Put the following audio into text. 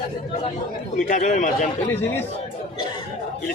মিঠা জলের মাছ জানতো। ইলিশ ইলিশ।